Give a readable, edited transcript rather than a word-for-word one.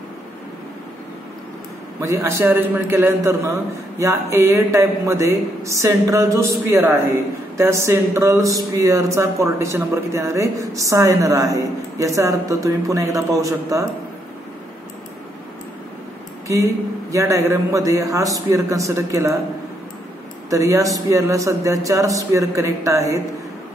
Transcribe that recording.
म्हणजे अशी अरेंजमेंट केल्यानंतर ना या ए टाईपमध्ये सेंट्रल जो स्पियर आहे त्या सेंट्रल स्पियरचा कोऑर्डिनेशन नंबर किती येणार आहे? 6 येणार आहे. याचा अर्थ तुम्ही पुन्हा एकदा पाहू शकता की या डायग्राममध्ये हा स्पियर कन्सिडर केला तर या स्पियरला सध्या 4 स्पियर कनेक्ट आहेत.